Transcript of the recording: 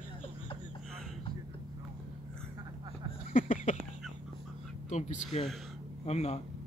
Don't be scared. I'm not.